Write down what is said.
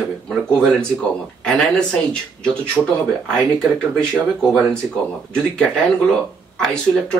মানে কোভ্যালেন্সি কম হবে। অ্যানায়নের সাইজ যত ছোট হবে আয়নিক ক্যারেক্টার বেশি হবে, কোভ্যালেন্সি কম হবে। যদি ক্যাটায়ন গুলো আইসোইলেকট্রনিক